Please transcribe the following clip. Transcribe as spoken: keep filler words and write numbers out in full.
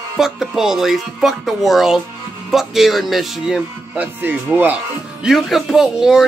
Fuck the police. Fuck the world. Fuck Gaylord, Michigan. Let's see, who else? You could put Warren.